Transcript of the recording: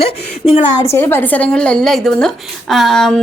നിങ്ങൾ ആഡ് ചെയ്ത് പരിസരങ്ങളിലെല്ലാം ഇതൊന്ന്.